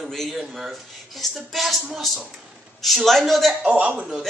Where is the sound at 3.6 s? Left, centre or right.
Centre.